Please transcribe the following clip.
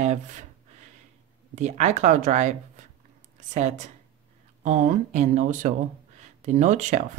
Have the iCloud Drive set on and also the Noteshelf.